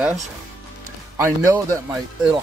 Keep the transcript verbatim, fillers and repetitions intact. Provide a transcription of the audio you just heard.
S, I know that my it'll